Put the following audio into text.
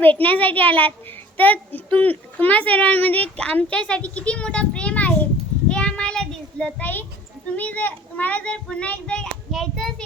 भेटण्यासाठी आलात, तर तुम्हा सर्वांमध्ये आमच्यासाठी किती मोठा प्रेम आहे हे आम्हाला दिसलं. ताई, तुम्हाला जर पुन्हा एकदा यायचं असेल.